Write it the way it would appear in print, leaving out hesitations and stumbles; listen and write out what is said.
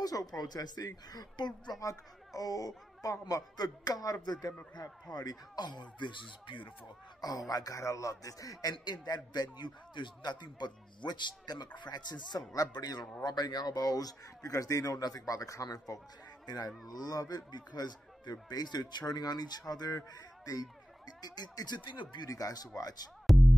Also protesting Barack Obama, the god of the Democrat Party. Oh, this is beautiful. Oh, I gotta love this. And in that venue, there's nothing but rich Democrats and celebrities rubbing elbows because they know nothing about the common folk. And I love it because they're based, they're turning on each other. It's a thing of beauty, guys, to watch.